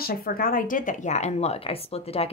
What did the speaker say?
I forgot I did that. Yeah, and look, I split the deck.